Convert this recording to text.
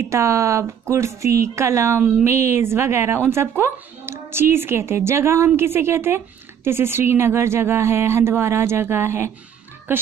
किताब, कुर्सी, कलम, मेज़ वगैरह, उन सबको चीज़ कहते हैं। जगह हम किसे कहते हैं? जैसे श्रीनगर जगह है, हंदवारा जगह है।